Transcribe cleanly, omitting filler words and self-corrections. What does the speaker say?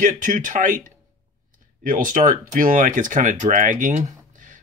Get too tight, it will start feeling like it's kind of dragging.